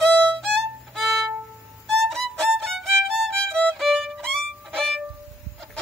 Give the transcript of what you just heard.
(no speech)